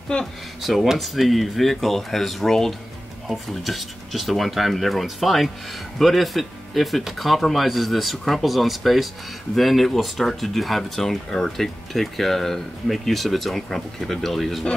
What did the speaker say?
So once the vehicle has rolled, hopefully just the one time and everyone's fine, but if it compromises this Crumplezone space, then it will start to have its own, or make use of its own crumple capability as well.